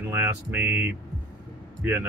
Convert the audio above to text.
Last me,